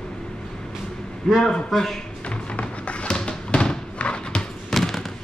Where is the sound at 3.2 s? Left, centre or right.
Centre.